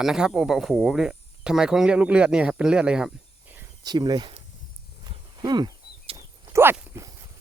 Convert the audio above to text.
นะครับโอ้โหเนี่ยทำไมเขาต้องเรียกลูกเลือดเนี่ยครับเป็นเลือดเลยครับ ชิมเลย จวด